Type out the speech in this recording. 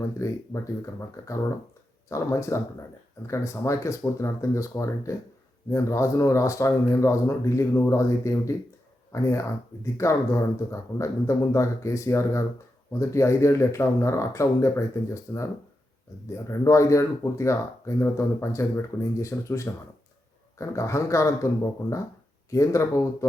ముఖ్యమంత్రి భట్టి విక్రమార్క కలవడం చాలా మంచిది అంటున్నాను. ఎందుకంటే సమాఖ్య స్ఫూర్తిని అర్థం చేసుకోవాలంటే నేను రాజును, రాష్ట్రానికి నేను రాజును, ఢిల్లీకి నువ్వు రాజు అయితే ఏమిటి అనే ధిక్కార ధోరణితో కాకుండా ఇంతకుముందు దాకా కేసీఆర్ గారు మొదటి 5 ఏళ్ళు ఎట్లా ఉన్నారో అట్లా ఉండే ప్రయత్నం చేస్తున్నారు. రెండో 5 ఏళ్ళు పూర్తిగా కేంద్రంతో పంచాయతీ పెట్టుకుని ఏం చేశారో చూసినాం మనం. కనుక అహంకారంతో పోకుండా కేంద్ర ప్రభుత్వం.